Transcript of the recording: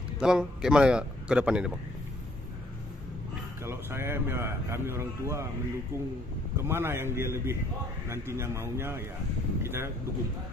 Bang, kayak mana ya ke depan ini, Bang? Kalau saya ya, kami orang tua mendukung kemana yang dia lebih nantinya maunya ya kita dukung.